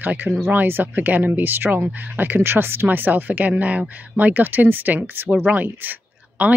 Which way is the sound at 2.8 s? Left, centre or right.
Right.